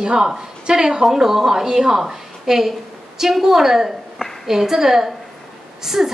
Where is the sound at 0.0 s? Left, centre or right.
Centre.